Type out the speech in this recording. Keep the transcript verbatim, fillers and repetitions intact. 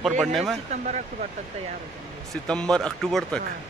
पर बढ़ने में? सितंबर अक्टूबर तक तैयार हो जाएंगे। सितंबर अक्टूबर तक। हाँ।